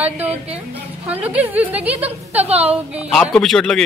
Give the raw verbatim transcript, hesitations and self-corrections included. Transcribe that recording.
दो के हम लोग की जिंदगी तो तबाह हो गई है। आपको भी चोट लगी?